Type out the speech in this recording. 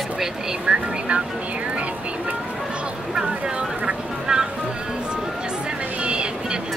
With a Mercury Mountaineer, and we went through Colorado, the Rocky Mountains, Yosemite, and we didn't have